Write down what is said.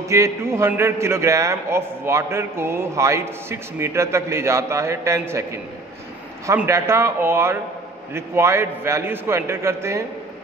कि 200 kilogram of water को height 6 metre तक ले जाता है 10 सेकेंड में। हम डाटा और रिक्वायर्ड वैल्यूज़ को एंटर करते हैं।